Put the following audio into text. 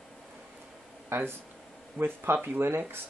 As with Puppy Linux,